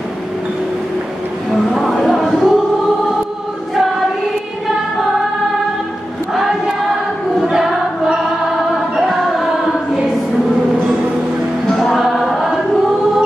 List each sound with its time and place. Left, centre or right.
1.5 s music: centre
7.4 s choir: centre
11.7 s music: centre
12.0 s choir: centre